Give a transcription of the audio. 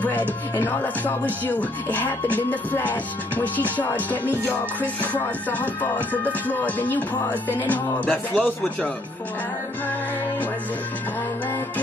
Red, and all I saw was you. It happened in the flash when she charged at me, y'all crisscross. Saw her fall to the floor, then you paused, and in horror. That flow switch up. Was it?